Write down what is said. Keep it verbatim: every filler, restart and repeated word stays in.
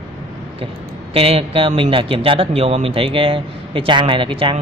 Okay. Cái, cái mình đã kiểm tra rất nhiều mà mình thấy cái cái trang này là cái trang.